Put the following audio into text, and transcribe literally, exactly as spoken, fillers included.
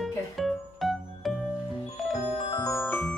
이렇게.